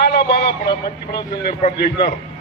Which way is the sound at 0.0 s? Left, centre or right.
Left.